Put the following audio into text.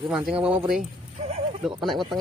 Iki mancing apa-apa, Pri? Lho kok kena wetenge.